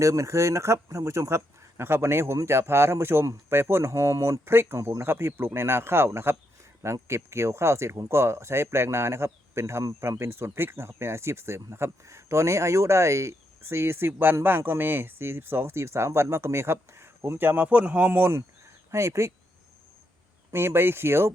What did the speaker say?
เดิมเหมือนเคยนะครับท่านผู้ชมครับนะครับ วันนี้ผมจะพาท่านผู้ชมไปพ่นฮอร์โมนพริกของผมนะครับ ที่ปลูกในนาข้าวนะครับ หลังเก็บเกี่ยวข้าวเสร็จผมก็ใช้แปลงนานะครับ เป็นทำเป็นสวนพริกนะครับเป็นอาชีพเสริมนะครับ ตอนนี้อายุได้ 40 วันบ้างก็มี 42 43 วันบ้างก็มีครับ ผมจะมาพ่นฮอร์โมนให้พริก มีใบเขียว